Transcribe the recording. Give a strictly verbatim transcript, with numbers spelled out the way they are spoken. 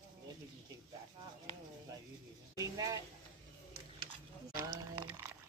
You guys can take back. Not really. It's not easy. Clean that. Bye.